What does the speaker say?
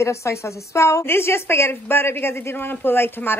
Bit of soy sauce as well. This is just spaghetti with butter because I didn't want to put like tomato